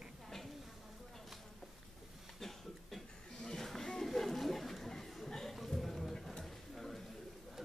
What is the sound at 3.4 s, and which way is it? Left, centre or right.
Chatter, centre.